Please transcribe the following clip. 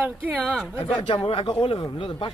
I got Ja Morant. I got all of them. Look, the back.